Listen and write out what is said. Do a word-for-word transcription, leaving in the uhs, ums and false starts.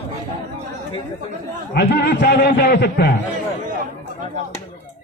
अजूनही चार धावांची आवश्यकता.